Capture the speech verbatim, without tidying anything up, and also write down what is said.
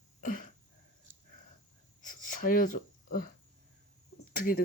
살려줘. 어, 어떻게든.